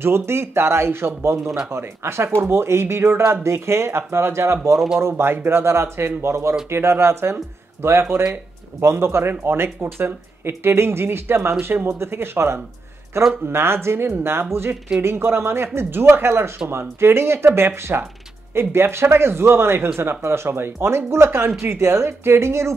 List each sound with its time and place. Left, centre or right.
0.0 s speech: right
4.7 s speech: centre
5.0 s speech: right
8.9 s speech: right